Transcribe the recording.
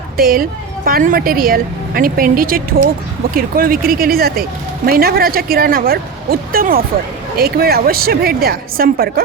तेल, पान मटेरियल आणि पेंडीचे ठोक व किरकोळ विक्री केली जाते. महिनाभराच्या किराणावर उत्तम ऑफर. एक वेळ अवश्य भेट द्या. संपर्क.